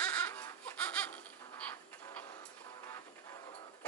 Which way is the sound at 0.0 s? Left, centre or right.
Centre.